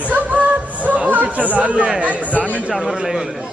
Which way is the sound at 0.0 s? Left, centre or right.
Right.